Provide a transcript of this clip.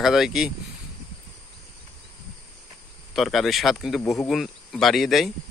যায় কি তরকারির স্বাদ কিন্তু বহুগুণ বাড়িয়ে দেয়।